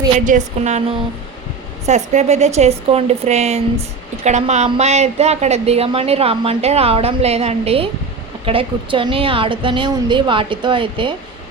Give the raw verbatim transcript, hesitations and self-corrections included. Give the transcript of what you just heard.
Create చేసుకున్నాను. Subscribe అయితే చేసుకోండి ఫ్రెండ్స్. ఇక్కడ మా అమ్మాయి అయితే అక్కడ దిగమని రమ్మంటే రావడం లేదండి. అక్కడే కూర్చొని ఆడుతూనే ఉంది వాటితో అయితే.